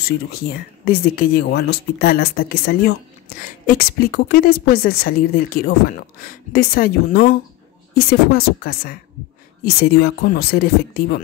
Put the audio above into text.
Cirugía, desde que llegó al hospital hasta que salió. Explicó que después de salir del quirófano, desayunó y se fue a su casa y se dio a conocer efectivamente.